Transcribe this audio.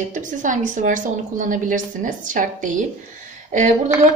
Ettim. Siz hangisi varsa onu kullanabilirsiniz. Şart değil. Burada 4